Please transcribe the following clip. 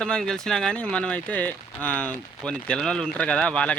మనకి తెలిసినా కానీ మనమైతే కొన్ని తెలియని వాళ్ళు ఉంటారు కదా, వాళ్ళకి.